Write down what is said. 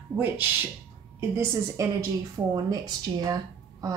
Which this is energy for next year,